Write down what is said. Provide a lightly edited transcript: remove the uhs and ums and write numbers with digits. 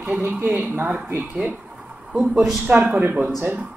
দেখে নার পিঠে খুব পরিষ্কার করে বলছেন।